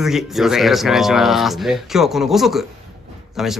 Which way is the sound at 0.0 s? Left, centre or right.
Centre.